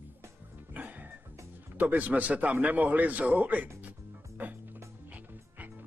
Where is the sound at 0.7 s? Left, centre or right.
Right.